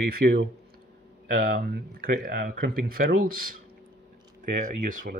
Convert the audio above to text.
If you crimping ferrules, they're useful.